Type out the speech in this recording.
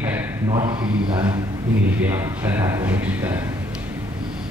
Had not been done in India at that point in time.